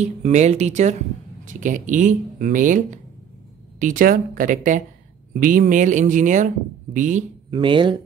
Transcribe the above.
Male teacher, ठीक है, ई mail teacher correct है। B male engineer, B male।